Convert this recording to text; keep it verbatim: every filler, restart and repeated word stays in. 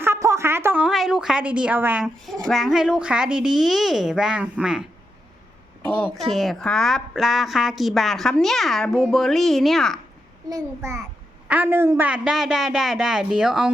ครับพ่อค้าต้องเอาให้ลูกค้าดีๆ เอาวาง วางให้ลูกค้าดีๆ วางมา โอเคครับ ราคากี่บาทครับเนี่ยบลูเบอร์รี่เนี่ย หนึ่งบาท เอาหนึ่งบาทได้ได้ได้ได้เดี๋ยวเอา